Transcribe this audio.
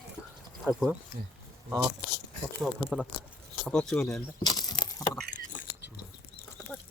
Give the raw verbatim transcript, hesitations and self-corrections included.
발 보여? 네. 아, 없어. 발바닥. 발바닥 찍어야 되는데. 발바닥. 찍어야지.